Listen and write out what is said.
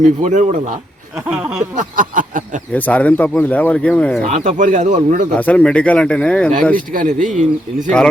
మీ phone కూడా ఏ సారదేం తప్పు ఉందిలే వాళ్ళకి ఏమి. తప్పని కాదు, వాళ్ళు ఉండడం. అసలు మెడికల్ అంటేనే ఎంత డయాగ్నోస్టిక్ అనేది.